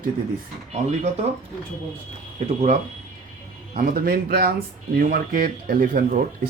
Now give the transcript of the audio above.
দিচ্ছি অনলি কত? একটু ঘোরাও। আমাদের main branch New Market, Elephant Road.